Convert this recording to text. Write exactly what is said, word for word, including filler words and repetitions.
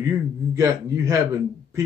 You, you got you having people.